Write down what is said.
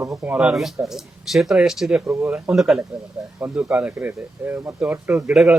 ಪ್ರಭುಕುಮಾರ್ ಅವರಿಗೆ. ನಮಸ್ಕಾರ. ಕ್ಷೇತ್ರ ಎಷ್ಟಿದೆ ಪ್ರಭು ಅವರೇ? 1.25 ಎಕರೆ ಬರ್ತದೆ. 1.25 ಎಕರೆ ಇದೆ. ಮತ್ತೆ ಒಟ್ಟು ಗಿಡಗಳ